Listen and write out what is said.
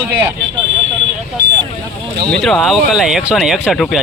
મિત્રો, આ વકલા 161 રૂપિયા.